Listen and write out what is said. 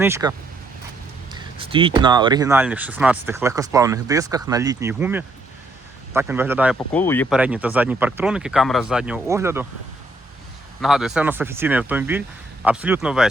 Ничка. Стоїть на оригінальних 16 легкосплавних дисках на літній гумі. Так він виглядає по колу. Є передні та задні парктроники, камера заднього огляду. Нагадую, це у нас офіційний автомобіль. Абсолютно весь.